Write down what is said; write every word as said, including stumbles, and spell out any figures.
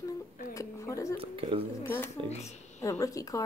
What is it? Cousins. Cousins? A rookie card.